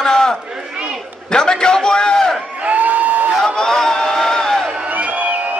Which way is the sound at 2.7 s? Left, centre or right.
Right.